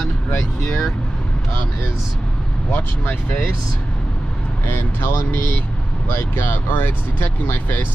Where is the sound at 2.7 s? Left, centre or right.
Left.